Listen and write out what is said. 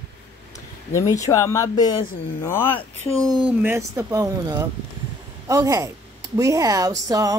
Let me try my best not to mess the phone up. Okay, we have Psalm.